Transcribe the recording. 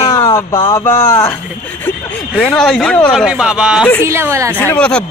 बाबा train वाला इसीलिए बोला था। बाबा इसीलिए बोला था। इसीलिए बोला था।